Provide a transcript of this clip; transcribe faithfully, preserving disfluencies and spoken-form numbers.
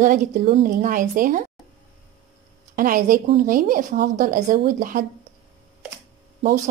درجة اللون اللي أنا عايزاها. أنا عايزاه يكون غامق، فهفضل أزود لحد ما أوصل.